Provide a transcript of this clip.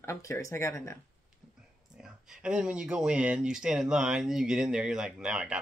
I'm curious. I gotta know. Yeah. And then when you go in, you stand in line, and then you get in there, you're like, now I gotta